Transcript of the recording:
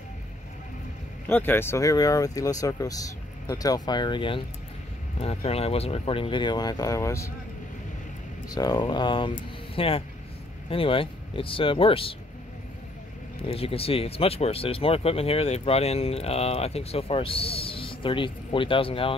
Okay, so here we are with the Los Arcos Hotel fire again. Apparently I wasn't recording video when I thought I was. So, yeah. Anyway, it's worse. As you can see, it's much worse. There's more equipment here. They've brought in, I think so far, 30, 40,000 gallons.